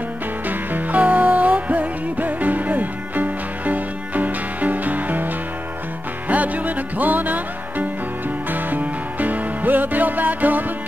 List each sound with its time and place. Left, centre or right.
0.5 s music: right
8.5 s music: right